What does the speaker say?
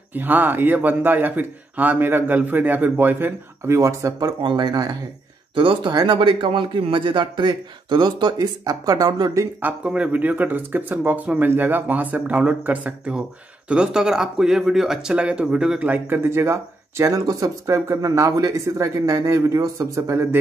कि हाँ ये बंदा या फिर हाँ मेरा गर्लफ्रेंड या फिर बॉयफ्रेंड अभी व्हाट्सएप पर ऑनलाइन आया है। तो दोस्तों है ना बड़ी कमाल की मज़ेदार ट्रिक। तो दोस्तों इस ऐप का डाउनलोड लिंक आपको मेरे वीडियो का डिस्क्रिप्शन बॉक्स में मिल जाएगा, वहां से आप डाउनलोड कर सकते हो। तो दोस्तों अगर आपको ये वीडियो अच्छा लगे तो वीडियो को एक लाइक कर दीजिएगा, चैनल को सब्सक्राइब करना ना भूले। इसी तरह के नए नए वीडियो सबसे पहले देख।